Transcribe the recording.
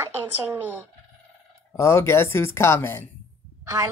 Answering me. Oh, guess who's coming? Hi.